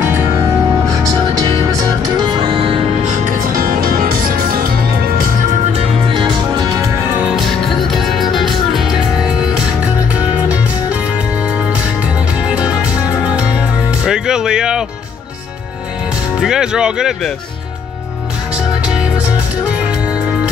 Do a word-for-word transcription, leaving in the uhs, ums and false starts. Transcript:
So I chain myself to a friend, 'cause I know Very good, Leo. You guys are all good at this.